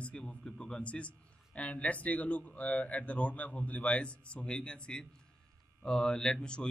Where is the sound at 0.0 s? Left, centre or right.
Centre.